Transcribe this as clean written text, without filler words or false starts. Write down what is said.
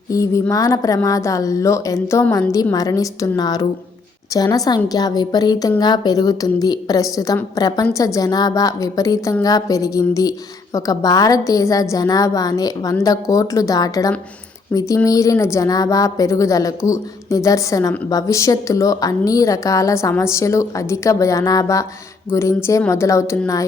ఈ విమాన ప్రమాదాలలో ఎంతో మంది మరణిస్తున్నారు. జనసంఖ్య విపరీతంగా పెరుగుతుంది. ప్రస్తుతం ప్రపంచ జనాభా విపరీతంగా పెరిగింది. ఒక భారతదేశ జనాభానే 100 కోట్లు దాటడం మితిమీరిన జనాభా పెరుగుదలకు నిదర్శనం. భవిష్యత్తులో అన్ని రకాల సమస్యలు అధిక జనాభా గురించే మొదలవుతున్నాయి.